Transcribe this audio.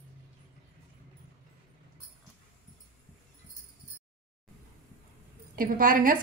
இப்போ பாருங்கள்.